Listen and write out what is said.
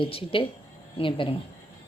வச்சுட்டு இங்கே பாருங்கள்.